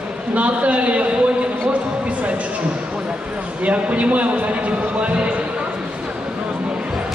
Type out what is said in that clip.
Наталья Бокина, можете подписать чуть-чуть? Я понимаю, вы хотите поболеть.